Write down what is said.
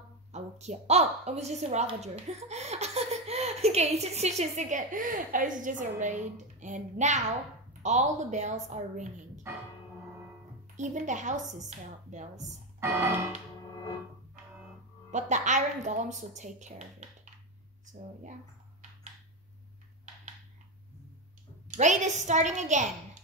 I will kill. Oh, it was just a Ravager. Okay, it's just a raid. And now all the bells are ringing. Even the house's bells. But the iron golems will take care of it. So yeah. Raid is starting again.